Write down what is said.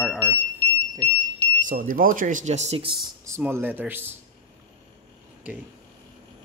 R R. Okay, so the voucher is just 6 small letters. Okay.